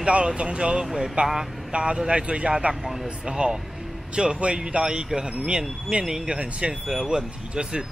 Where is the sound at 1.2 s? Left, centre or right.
Right.